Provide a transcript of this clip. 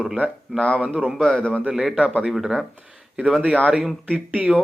நான் வந்து ரொம்ப இதை வந்து லேட்டாக பதிவிடுறேன். இது வந்து யாரையும் திட்டியோ.